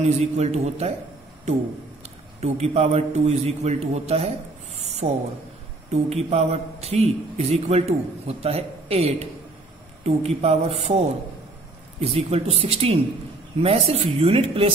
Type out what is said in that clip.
Is equal to होता है 2, 2 की power 2 is equal to होता है 4, 2 की power 3 is equal to होता है 8, 2 की power 4 is equal to 16। मैं सिर्फ यूनिट प्लेस।